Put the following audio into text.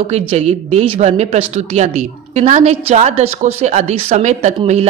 के जरिए देश भर में प्रस्तुतियां दी। सिन्हा ने 4 दशकों से अधिक समय तक महिला।